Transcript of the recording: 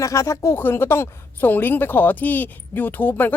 นะคะ ถ้ากู้คืนก็ต้องส่งลิงก์ไปขอที่ YouTube มันก็